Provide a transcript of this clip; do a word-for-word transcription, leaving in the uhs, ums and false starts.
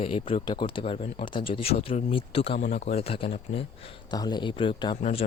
এই প্রয়োগটা করতে পারবেন। অর্থাৎ যদি শত্রুর মৃত্যু কামনা করে থাকেন আপনি, তাহলে এই প্রয়োগটা আপনার জন্য।